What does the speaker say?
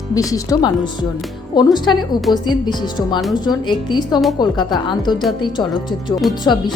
বিশিষ্ট মানুষজন। অনুষ্ঠানে উপস্থিত বিশিষ্ট মানুষজন 31তম কলকাতা আন্তর্জাতিক চলচ্চিত্র উৎসব।